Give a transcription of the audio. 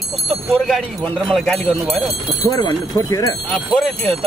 कस्तो फोहोर गाडी भनेर मलाई गाली गर्नुभयो। फोहोर भन्नु फोहोर थियो र? फोहोरै थियो।